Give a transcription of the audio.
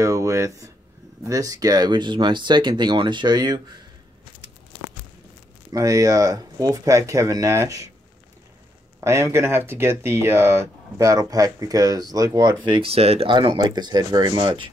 Go with this guy, which is my second thing I want to show you. My Wolfpack Kevin Nash. I am going to have to get the Battle Pack because, like Wadfig said, I don't like this head very much.